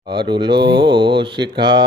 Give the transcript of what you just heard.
అరులో శిఖా.